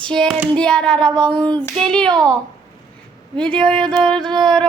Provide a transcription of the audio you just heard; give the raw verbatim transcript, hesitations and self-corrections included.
Şimdi diğer arabamız geliyor. Videoyu durdurup.